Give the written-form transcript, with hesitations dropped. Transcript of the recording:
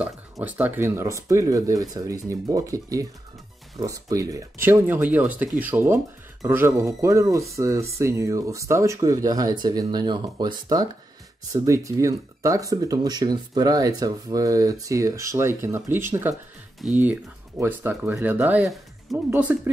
Так, ось так він розпилює, дивиться в різні боки і розпилює. Ще у нього є ось такий шолом рожевого кольору з синьою вставочкою. Вдягається він на нього ось так. Сидить він так собі, тому що він впирається в ці шлейки наплічника і ось так виглядає. Ну, досить.